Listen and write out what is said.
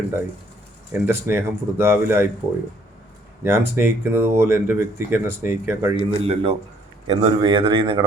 ഉണ്ടായി. എന്റെ സ്നേഹം വൃഥാവിലായിപ്പോയോ? ഞാൻ സ്നേഹിക്കുന്നത് പോലെ എന്റെ വ്യക്തിക്ക് എന്നെ സ്നേഹിക്കാൻ കഴിയുന്നില്ലല്ലോ എന്നൊരു വേദനയും നിങ്ങളുടെ.